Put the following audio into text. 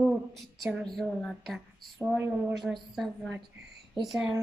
Лучше, чем золото, свою можно совать. И.